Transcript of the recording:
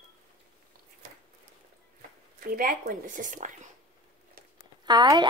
Be back when this is slime. Alright,